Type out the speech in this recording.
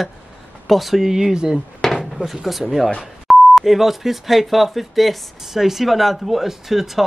bottle you're using. Got something in my eye. It involves a piece of paper with this. So you see right now the water's to the top.